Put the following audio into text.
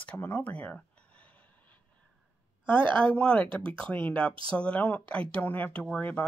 Coming over here. I want it to be cleaned up so that I don't have to worry about.